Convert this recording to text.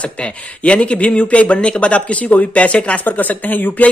सकते हैं। यानी कि भीम यूपीआई बनने के बाद आप किसी को भी पैसे ट्रांसफर कर सकते हैं यूपीआई।